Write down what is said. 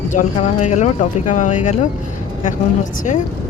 জল খাওয়া হয়ে গেল, টফি খাওয়া হয়ে গেল, এখন হচ্ছে।